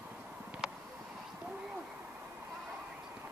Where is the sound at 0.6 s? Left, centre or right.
Centre.